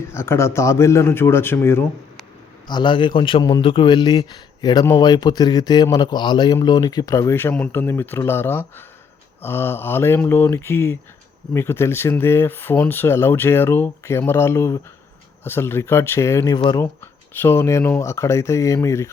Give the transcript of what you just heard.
అక్కడ తాబేళ్లను చూడొచ్చు మీరు. అలాగే కొంచెం ముందుకు వెళ్ళి ఎడమ వైపు తిరిగితే మనకు ఆలయంలోనికి ప్రవేశం ఉంటుంది మిత్రులారా. ఆ ఆలయంలోనికి మీకు తెలిసిందే, ఫోన్స్ అలౌ చేయరు, కెమెరాలు అసలు రికార్డ్ చేయనివ్వరు. సో నేను అక్కడైతే ఏమి రికార్డ్.